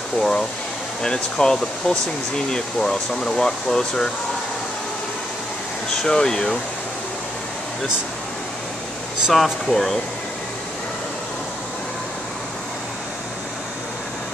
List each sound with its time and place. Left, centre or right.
0.2 s speech: centre
6.0 s speech: centre
9.3 s speech: centre